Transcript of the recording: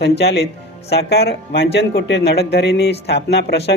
સંચાલિત સાકાર વાંચન કુટીર નડગધરીની સ્થાપના પ્રસંગ.